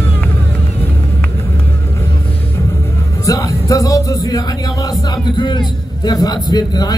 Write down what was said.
So, das Auto ist wieder einigermaßen abgekühlt. Der Platz wird gereinigt.